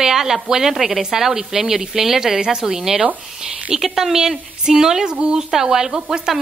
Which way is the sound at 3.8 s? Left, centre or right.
Centre.